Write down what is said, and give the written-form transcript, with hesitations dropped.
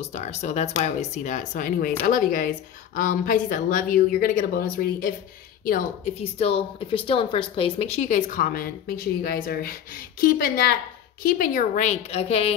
Star. So that's why I always see that. So anyways, I love you guys. Pisces, I love you. You're going to get a bonus reading. If, you know, if you're still in first place, make sure you guys comment. Make sure you guys are keeping your rank, okay?